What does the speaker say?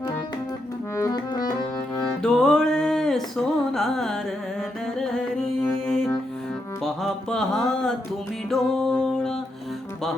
डोळे सोनार नरहरी, पहा पहा तुम्ही डोळा. पहा.